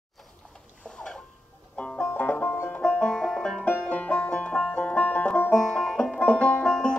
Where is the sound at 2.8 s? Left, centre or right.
Centre.